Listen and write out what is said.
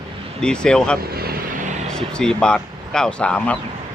ดีเซลครับ 14 บาท 93 ครับ